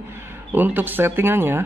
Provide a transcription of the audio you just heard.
Untuk settingannya.